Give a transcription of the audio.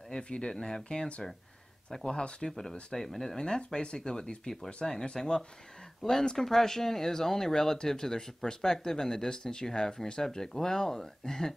if you didn't have cancer. It's like, well, how stupid of a statement is it? I mean, that's basically what these people are saying. They're saying, well, lens compression is only relative to the perspective and the distance you have from your subject. Well,